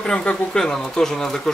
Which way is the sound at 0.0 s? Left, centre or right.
Centre.